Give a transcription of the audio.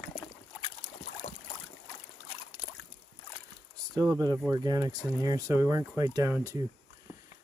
Still a bit of organics in here, so we weren't quite down to